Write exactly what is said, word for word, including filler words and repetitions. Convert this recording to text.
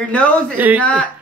Your nose is not.